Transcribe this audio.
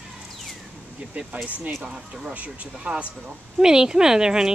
Get bit by a snake, I'll have to rush her to the hospital. Minnie, come out of there, honey.